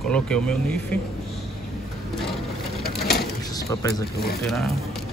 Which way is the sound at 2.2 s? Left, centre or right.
Centre.